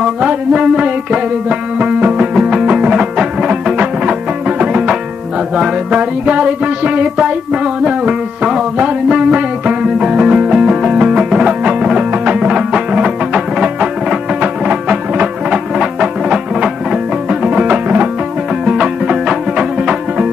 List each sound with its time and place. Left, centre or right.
0.2 s music: right
3.7 s music: right
17.6 s music: right
18.7 s music: centre